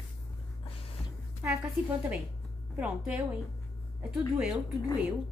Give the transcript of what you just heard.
Vai ficar sem pano também. Pronto, eu, hein? É tudo eu, tudo eu.